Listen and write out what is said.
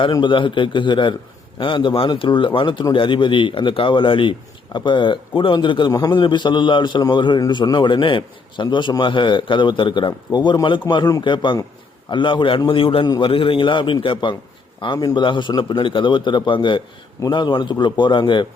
என்பதாக கேட்குகிறார். அந்த வானத்தினுடைய அதிபதி, அந்த காவலாளி. அப்ப கூட வந்திருக்கிறது முகமது நபி ஸல்லல்லாஹு அலைஹி வஸல்லம் அவர்கள் என்று சொன்ன உடனே சந்தோஷமாக கதவை திறக்கிறாங்க. ஒவ்வொரு மலக்குமார்களும் கேட்பாங்க, அல்லாஹுடைய அனுமதியுடன் வருகிறீங்களா அப்படின்னு கேட்பாங்க. ஆம் என்பதாக சொன்ன பின்னாடி கதவை திறப்பாங்க. மூணாவது வானத்துக்குள்ள போறாங்க.